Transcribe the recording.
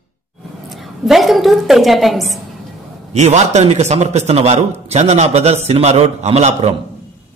Welcome to Teja Times. ఈ వార్తను మీకు సమర్పిస్తున్న వారు చందన brothers, cinema road, Amalapuram.